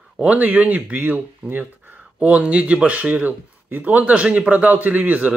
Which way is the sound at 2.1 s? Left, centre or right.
Right.